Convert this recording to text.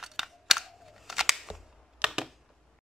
(no speech)